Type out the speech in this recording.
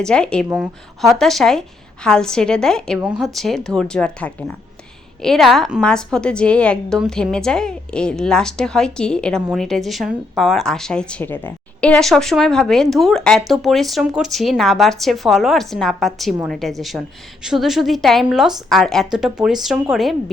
যায় এবং হতাশায় হাল ছেড়ে দেয় এবং হচ্ছে ধৈর্য আর থাকে না। এরা মাঝপথে যেয়ে একদম থেমে যায়। লাস্টে হয় কি, এরা মনিটাইজেশন পাওয়ার আশায় ছেড়ে দেয়। এরা সবসময় ভাবে, ধুর এত পরিশ্রম করছি, না বাড়ছে ফলোয়ার্স, না পাচ্ছি মনিটাইজেশন, শুধু শুধু টাইম লস, আর এতটা পরিশ্রম করে।